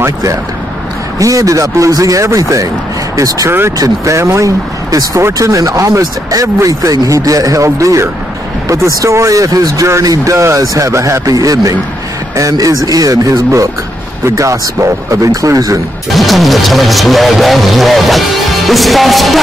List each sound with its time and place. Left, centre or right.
0.0 s speech: right
3.4 s speech: right
3.7 s speech: right
16.1 s speech: centre